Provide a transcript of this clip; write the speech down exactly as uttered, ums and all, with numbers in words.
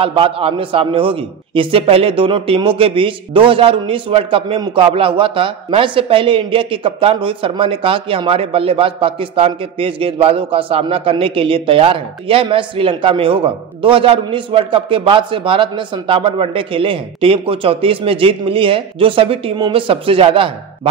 बाद आमने सामने होगी। इससे पहले दोनों टीमों के बीच दो हज़ार उन्नीस वर्ल्ड कप में मुकाबला हुआ था। मैच से पहले इंडिया के कप्तान रोहित शर्मा ने कहा कि हमारे बल्लेबाज पाकिस्तान के तेज गेंदबाजों का सामना करने के लिए तैयार हैं। यह मैच श्रीलंका में होगा। दो हज़ार उन्नीस वर्ल्ड कप के बाद से भारत ने संतावन वनडे खेले हैं। टीम को चौंतीस में जीत मिली है, जो सभी टीमों में सबसे ज्यादा है।